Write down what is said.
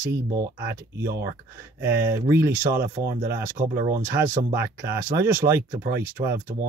Sebo at York. Really solid form the last couple of runs, has some back class, and I just like the price, 12 to 1.